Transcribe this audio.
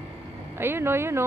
Ayun o, ayun o.